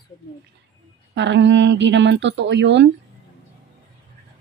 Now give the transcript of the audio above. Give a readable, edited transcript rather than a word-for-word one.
Sunod. Parang hindi naman totoo yun.